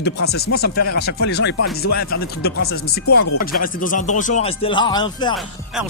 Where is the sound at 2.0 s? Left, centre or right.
Left; by 5.3 s centre.